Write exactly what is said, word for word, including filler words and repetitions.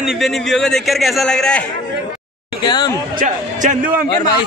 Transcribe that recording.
निब्बे निब्बियों को देखकर कैसा लग रहा है? हम चंदू और भाई।